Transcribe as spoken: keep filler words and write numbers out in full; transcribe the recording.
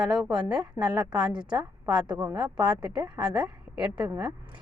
அளவுக்கு வந்து நல்லா காஞ்சிச்சா பார்த்துக்கோங்க. பார்த்துட்டு அதை எடுத்துக்கோங்க.